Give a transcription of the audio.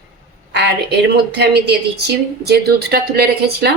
আর এর মধ্যে আমি দিয়ে দিচ্ছি যে দুধটা তুলে রেখেছিলাম।